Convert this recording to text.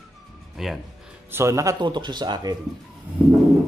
Ayan. So, nakatutok siya sa akin.